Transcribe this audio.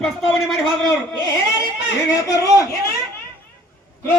ಪ್ರಸ್ತಾವನೆ ಮಾಡಿ ಹೋದ್ರ ಅವ್ರು. ಏ ಹೇಳ್ಯಾರಿಪ್ಪ. ಏನ್ ಹೇಳ್ತಾರು? ಏನ?